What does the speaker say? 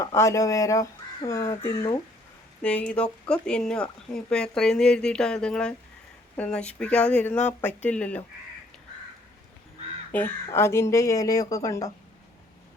Aloe vera തിന്നു. ഇതൊക്കെ തിന്നുക. ഇപ്പോൾ എത്രയെന്ന് എഴുതിയിട്ടാണ് ഇതുങ്ങളെ നശിപ്പിക്കാതിരുന്നാൽ പറ്റില്ലല്ലോ. അതിന്റെ ഇലയൊക്കെ കണ്ടോ?